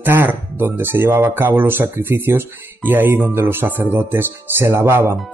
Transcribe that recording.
Altar donde se llevaba a cabo los sacrificios y ahí donde los sacerdotes se lavaban.